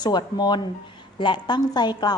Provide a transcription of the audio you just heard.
สวดมนต์ และตั้งใจกล่าว